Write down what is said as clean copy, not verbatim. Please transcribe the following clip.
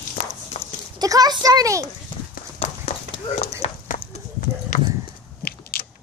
The car's starting.